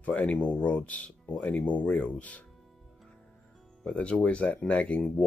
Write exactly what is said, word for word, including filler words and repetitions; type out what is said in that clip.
for any more rods or any more reels. But there's always that nagging